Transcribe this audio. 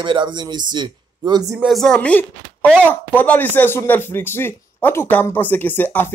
Medam e mesye, yo di mezanmi, oh, fò ta di se sou Netflix wi. Antouka, m panse ke se.